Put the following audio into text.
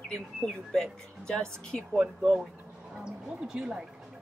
Thing pull you back. Just keep on going. What would you like?